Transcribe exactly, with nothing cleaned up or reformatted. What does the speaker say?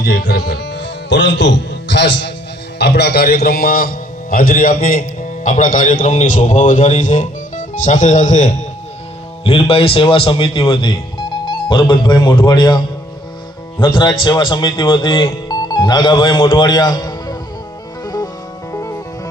જાય ખરેખર. પરંતુ ખાસ આપણા કાર્યક્રમમાં હાજરી આપી આપણા કાર્યક્રમની શોભા વધારી છે. સાથે સાથે લીરબાઈ સેવા સમિતિ વતી પરબતભાઈ મોઢવાડિયા, નથરાજ સેવા સમિતિ વતી નાગાભાઈ મોઢવાડિયા.